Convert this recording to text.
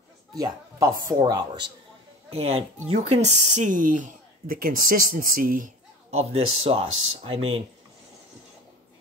Yeah, about 4 hours. And you can see the consistency of this sauce. I mean,